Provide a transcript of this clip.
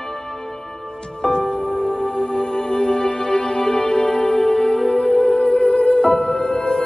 (no speech)